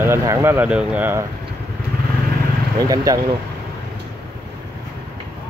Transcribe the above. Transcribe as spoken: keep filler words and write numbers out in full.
Lên thẳng đó là đường uh, Nguyễn Cảnh Chân luôn.